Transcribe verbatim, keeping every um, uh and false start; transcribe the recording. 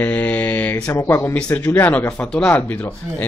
Eh, siamo qua con mister Giuliano che ha fatto l'arbitro. Sì.